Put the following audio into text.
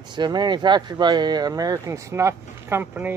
It's manufactured by American Snuff Company.